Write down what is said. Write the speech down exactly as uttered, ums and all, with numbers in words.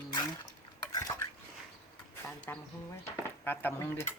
ม ตามตำหุ้งไว้ ปลาตำหุ่งดิ